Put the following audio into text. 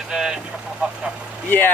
The truffle hot chocolate. Yeah.